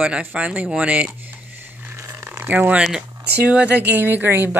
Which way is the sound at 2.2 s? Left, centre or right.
Right.